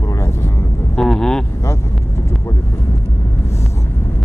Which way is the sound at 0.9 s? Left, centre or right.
Centre.